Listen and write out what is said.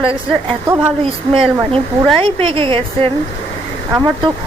গেছে, এত ভালো স্মেল, মানে পুরাই পেকে গেছে। আমার তো।